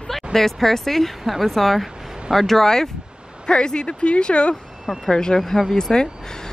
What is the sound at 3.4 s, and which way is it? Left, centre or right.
Speech, left.